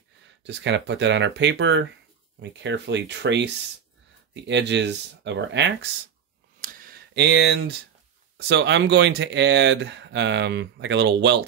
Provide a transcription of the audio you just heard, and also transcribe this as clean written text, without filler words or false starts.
Just kind of put that on our paper. We carefully trace the edges of our axe. And so I'm going to add like a little welt.